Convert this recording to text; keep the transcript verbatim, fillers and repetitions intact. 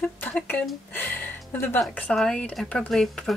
Back and the back side. I probably